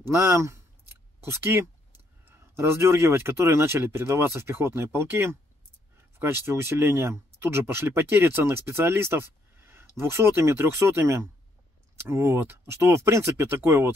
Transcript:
На куски раздергивать, которые начали передаваться в пехотные полки в качестве усиления. Тут же пошли потери ценных специалистов двухсотыми, трехсотыми. Вот. Что, в принципе, такое вот.